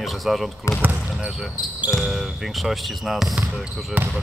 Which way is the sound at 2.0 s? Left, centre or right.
Centre.